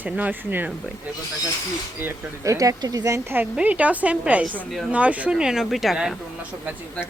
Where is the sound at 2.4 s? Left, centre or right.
Right.